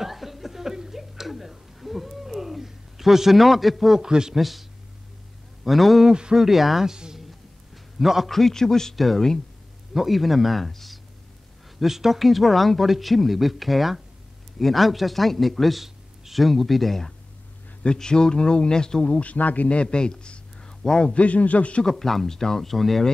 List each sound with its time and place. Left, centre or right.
0.0 s chuckle: centre
4.0 s speech: centre
4.4 s a man's voice: centre
6.0 s speech: right
6.3 s speech: centre
7.2 s a sound: centre
8.3 s speech: centre
8.9 s a man's voice: centre
17.9 s speech: centre
19.1 s a man's voice: left
19.8 s a sound: left
20.8 s speech: centre
21.1 s a man's voice: left
21.8 s speech: centre